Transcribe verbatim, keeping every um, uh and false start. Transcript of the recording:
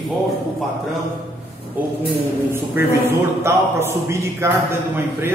Envolve com o patrão ou com o supervisor tal para subir de cargo dentro de uma empresa.